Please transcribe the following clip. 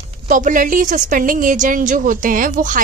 Popularly suspending agent जो होते हैं वो।